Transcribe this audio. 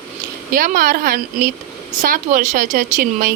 या मारहाणीत 7 वर्षाच्या चिन्मय.